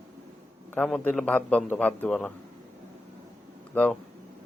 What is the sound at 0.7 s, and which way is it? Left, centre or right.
A man's voice, centre.